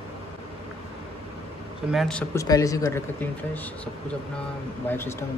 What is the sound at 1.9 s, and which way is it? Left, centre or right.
Speech, centre.